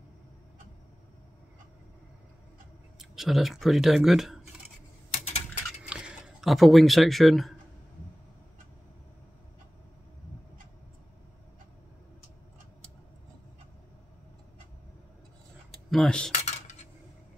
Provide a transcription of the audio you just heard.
So that's pretty damn good. Upper wing section. Nice.